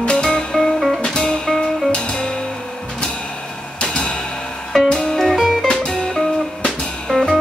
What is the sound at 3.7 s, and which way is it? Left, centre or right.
Music, left.